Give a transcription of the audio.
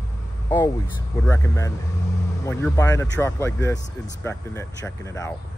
Always would recommend when you're buying a truck like this, inspecting it, checking it out.